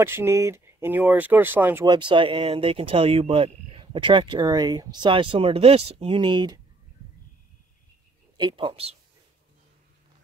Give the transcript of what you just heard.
What you need in yours, go to Slime's website and they can tell you, but a tractor or a size similar to this, you need 8 pumps.